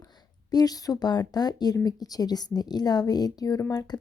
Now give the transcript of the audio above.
Bir su bardağı irmik içerisine ilave ediyorum arkadaşlar.